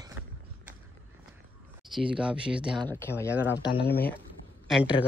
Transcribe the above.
इस चीज़ का विशेष ध्यान रखें भाई, अगर आप टनल में एंटर।